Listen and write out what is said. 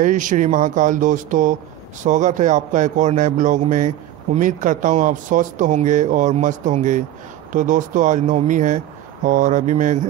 जय श्री महाकाल दोस्तों, स्वागत है आपका एक और नए ब्लॉग में। उम्मीद करता हूँ आप स्वस्थ होंगे और मस्त होंगे। तो दोस्तों आज नवमी है और अभी मैं